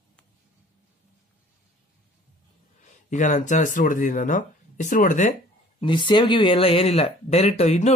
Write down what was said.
ಈಗ ನಾನು ಚಾನಲ್ ಹೆಸರು ಹೊಡೆದಿದ್ದೀನಿ. ನಾನು ಹೆಸರು ಹೊಡೆದೆ, ನೀವು ಸೇವ್ ಗಿವ್ ಎಲ್ಲ ಏನಿಲ್ಲ, ಡೈರೆಕ್ಟ್ ಇನ್ನೂ.